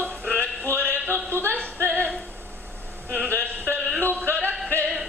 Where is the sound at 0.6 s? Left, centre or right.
Right.